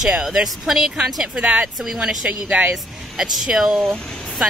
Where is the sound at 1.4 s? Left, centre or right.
Right.